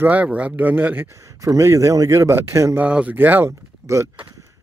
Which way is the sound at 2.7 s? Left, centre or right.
Centre.